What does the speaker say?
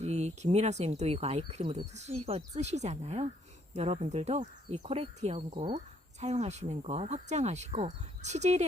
이 김미라 선생님도 이거 아이크림으로 쓰시잖아요. 여러분들도 이 코렉트 연고 사용하시는 거 확장하시고 치질에.